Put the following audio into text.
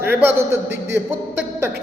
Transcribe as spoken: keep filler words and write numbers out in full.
ইবাদতের দিক দিয়ে প্রত্যেকটা।